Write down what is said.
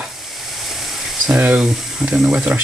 So I don't know whether I